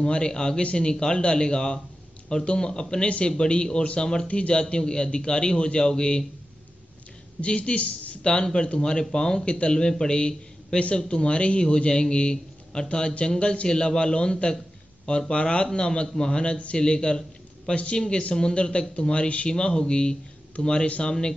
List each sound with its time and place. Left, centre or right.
0.0 s a man's voice: left
7.4 s a man's voice: left
8.3 s a man's voice: left